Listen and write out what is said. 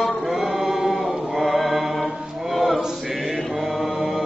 Koa ʻo Sihova.